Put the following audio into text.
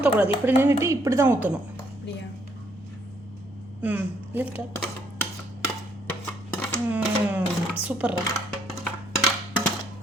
ஊற்றக்கூடாது, இப்படி நின்றுட்டு இப்படி தான் ஊற்றணும். அப்படியா? ம், லிஃப்ட். ம், சூப்பர்.